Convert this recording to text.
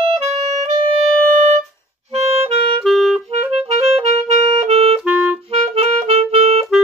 (no speech)